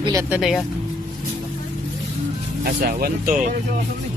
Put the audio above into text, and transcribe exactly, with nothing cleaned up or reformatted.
Pilat na na ya. Asa, one, two.